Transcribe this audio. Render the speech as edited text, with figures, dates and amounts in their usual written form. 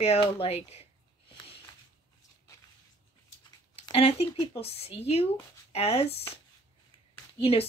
Like, and I think people see you as, you know,